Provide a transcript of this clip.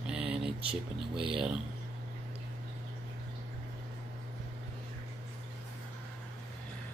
Man, they chipping away at them.